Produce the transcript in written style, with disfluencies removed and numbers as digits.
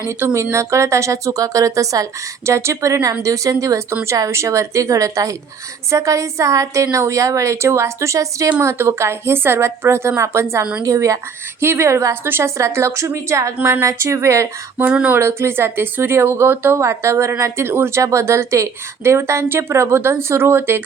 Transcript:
आणि तुम्ही नकळत अशा चुका करत असाल ज्याचे परिणाम दिवसेंदिवस तुमच्या आयुष्यावरती घडत आहेत. सकाळी 6 ते 9 या वेळेचे वास्तुशास्त्रीय महत्त्व काय हे सर्वात प्रथम आपण जाणून घेऊया. ही वेळ वास्तुशास्त्रात लक्ष्मीच्या आगमनाची वेळ म्हणून ओळखली जाते. सूर्य उगवतो, वातावरणातील ऊर्जा बदलते, देवतांचे प्रबोधन सुरू होते.